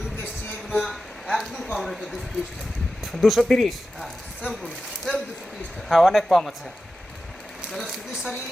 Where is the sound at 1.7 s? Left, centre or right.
Centre.